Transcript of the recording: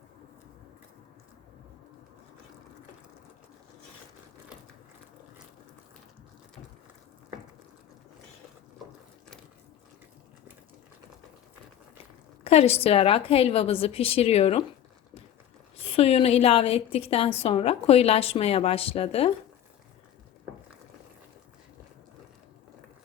Karıştırarak helvamızı pişiriyorum. Suyunu ilave ettikten sonra koyulaşmaya başladı.